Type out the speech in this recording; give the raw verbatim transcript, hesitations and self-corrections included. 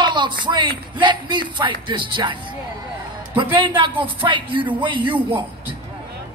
Are afraid, let me fight this giant. But they're not gonna fight you the way you want.